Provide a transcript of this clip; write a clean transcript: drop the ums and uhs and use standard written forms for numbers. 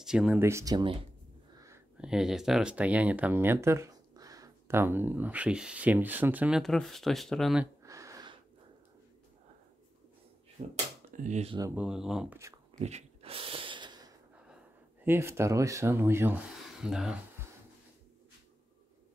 Стены до стены. Здесь, да, расстояние там метр, там 70 сантиметров с той стороны. Здесь забыл лампочку включить. И второй санузел, да.